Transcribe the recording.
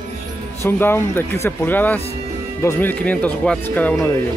Sundown de 15 pulgadas, 2500 watts cada uno de ellos.